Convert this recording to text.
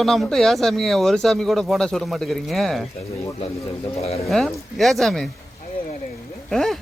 நான் மட்டும் ஏன் சாமி ஒரு சாமி கூட போண்டா சுட மாட்டேங்கிறீங்க? வீட்டில் அந்த சாமி தான் பலகாரம். ஏன் சாமி?